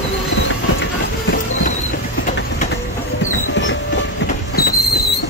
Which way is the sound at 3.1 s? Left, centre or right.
Left.